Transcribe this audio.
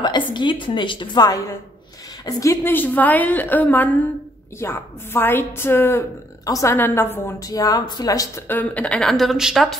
Aber es geht nicht, weil man ja weit auseinander wohnt, ja, vielleicht in einer anderen Stadt.